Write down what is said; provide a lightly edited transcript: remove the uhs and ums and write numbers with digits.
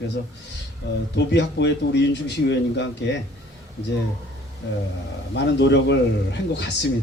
그래서 도비 확보에 또 우리 윤충식 의원님과 함께 이제 많은 노력을 한 것 같습니다.